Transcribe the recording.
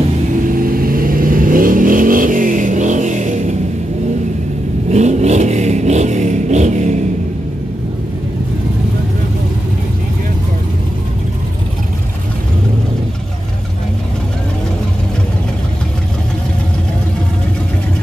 (no speech)